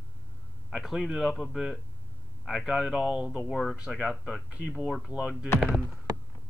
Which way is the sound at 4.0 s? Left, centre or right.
Centre.